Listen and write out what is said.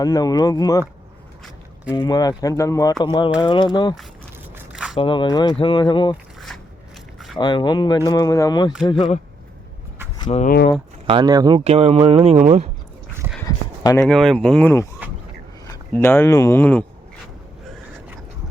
આજના વ્લોગમાં હું મારા ખેતરમાં આટો મારવા આવેલો હતો, તો તમે જોઈ શકો છો. I hope કે તમે બધા મસ્ત છો. આને શું કહેવાય મને નથી ખબર. આને કહેવાય ભૂંગળું, દાળનું ભૂંગળું.